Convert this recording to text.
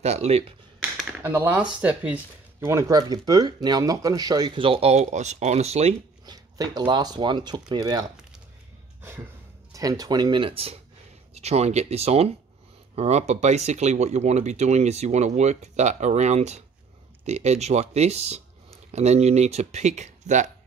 that lip. And the last step is you want to grab your boot. Now, I'm not going to show you because I'll honestly, I think the last one took me about 10-20 minutes to try and get this on. All right, but basically what you want to be doing is you want to work that around the edge like this, and then you need to pick that.